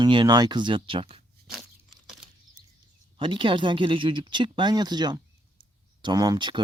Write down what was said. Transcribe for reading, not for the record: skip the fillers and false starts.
Yerine Aykız yatacak. Hadi kertenkele çocuk çık, ben yatacağım. Tamam, çıkarım.